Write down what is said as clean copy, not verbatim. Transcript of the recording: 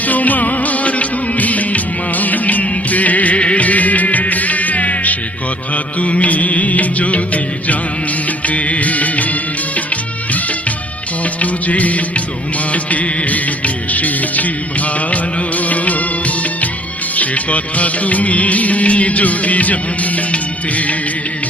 তোমার তুমি মানতে, সে কথা তুমি যদি জানতে। কত যে তোমাকে বেসেছি ভালো, সে কথা তুমি যদি জানতে।